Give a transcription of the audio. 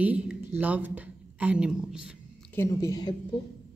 They loved animals. كانوا بيحبوا.